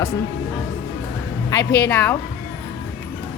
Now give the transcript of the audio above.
I pay now.